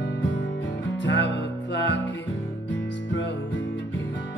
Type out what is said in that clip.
The tower clock is broken.